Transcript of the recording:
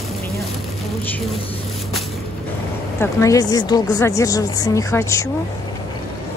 У меня получилось. Так, но я здесь долго задерживаться не хочу.